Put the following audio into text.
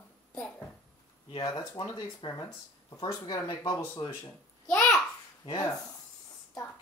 Better. Yeah, that's one of the experiments. But first we got to make bubble solution. Yes! Yeah. Stop.